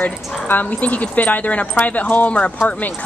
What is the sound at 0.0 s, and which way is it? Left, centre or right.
Speech, left.